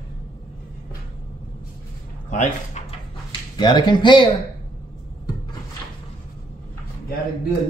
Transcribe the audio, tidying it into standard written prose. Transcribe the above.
Like, gotta compare. Gotta do a